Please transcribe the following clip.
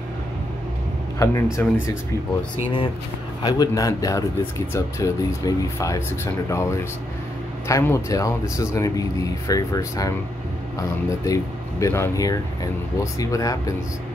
176 people have seen it. I would not doubt if this gets up to at least maybe $500-600. Time will tell. This is going to be the very first time that they've been on here, and we'll see what happens.